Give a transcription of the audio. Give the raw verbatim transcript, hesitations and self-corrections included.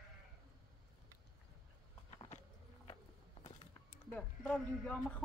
بیا برو بیا.